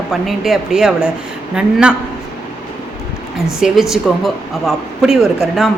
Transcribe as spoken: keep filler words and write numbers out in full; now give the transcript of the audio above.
பண்ணிகிட்டே அப்படியே அவளை நன்னா சேவிச்சுக்கோங்க. அவள் அப்படி ஒரு கருணா.